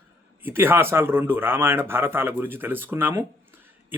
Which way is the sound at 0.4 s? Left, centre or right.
Centre.